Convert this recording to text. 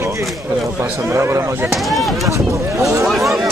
Ωραία πάσα, μπράβο ρε μάγκα.